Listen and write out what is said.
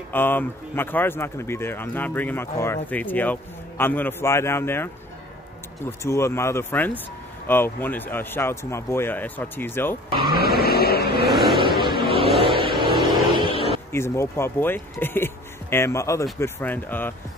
My car is not going to be there. I'm not bringing my car to ATL. I'm going to fly down there with two of my other friends. One is shout out to my boy SRT Zoe. He's a Mopar boy. And my other good friend,